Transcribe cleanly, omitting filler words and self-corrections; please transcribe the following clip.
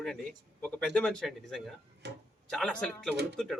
చూడండి, ఒక పెద్ద మనిషి అండి, నిజంగా చాలా అసలు ఇట్లా వణుకుతుంటాడు.